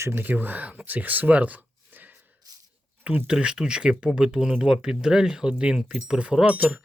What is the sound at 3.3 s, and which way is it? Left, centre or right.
Speech, centre.